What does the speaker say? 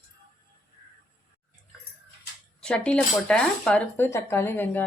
சட்டியில் போட்ட பருப்பு, தக்காளி, வெங்காயம்.